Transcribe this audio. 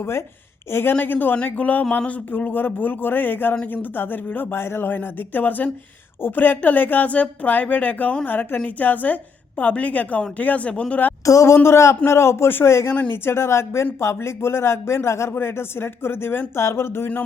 হবে। এখানে কিন্তু অনেকগুলো মানুষ ভুল করে, এই কারণে কিন্তু তাদের ভিডিও ভাইরাল হয় না। দেখতে পাচ্ছেন উপরে একটা লেখা আছে প্রাইভেট অ্যাকাউন্ট, আর একটা নিচে আছে পাবলিক অ্যাকাউন্ট, ঠিক আছে বন্ধুরা। তো বন্ধুরা আপনারা অবশ্যই এখানে নিচেটা রাখবেন, পাবলিক বলে রাখবেন। রাখার পরে এটা সিলেক্ট করে দিবেন। তারপর 2 নম্বর।